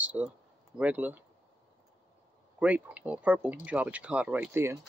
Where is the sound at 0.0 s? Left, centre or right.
Centre.